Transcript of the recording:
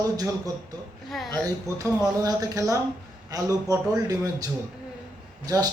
আলুর ঝোল করতো, আর এই প্রথম মানুর হাতে খেলাম আলু পটল ডিমের ঝোল। জাস্ট।